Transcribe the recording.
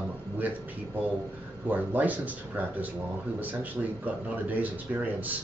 with people who are licensed to practice law, who've essentially got not a day's experience.